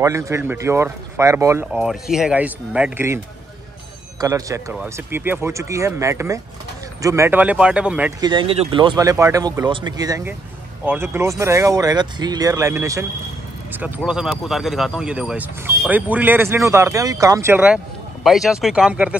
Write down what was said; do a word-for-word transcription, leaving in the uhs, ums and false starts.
Royal Enfield Meteor fireball और ये है guys matte green colour check करो आप। इसे P P F हो चुकी है मैट में। जो मैट वाले पार्ट है वो मैट किए जाएंगे, जो ग्लोस वाले पार्ट है वो ग्लोस में किए जाएंगे, और जो ग्लोस में रहेगा वो रहेगा three layer lamination. इसका थोड़ा सा मैं आपको उतार के दिखाता हूँ, ये देखो गाइस। और ये पूरी लेयर इसलिए नहीं उतारते हैं, अभी काम चल रहा है, बाई चांस कोई काम करते।